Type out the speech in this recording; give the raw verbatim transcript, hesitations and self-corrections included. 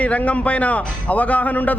రంగం పైన అవగాహన ఉండదు.